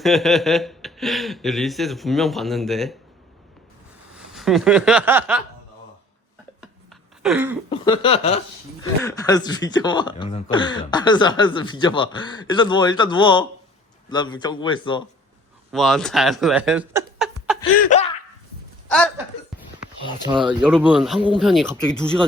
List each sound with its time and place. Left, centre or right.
0.0 s speech: centre
4.2 s speech: centre
6.6 s a sound: centre
7.7 s speech: centre
15.7 s speech: centre
17.9 s a sound: centre
18.9 s speech: centre
20.2 s speech: centre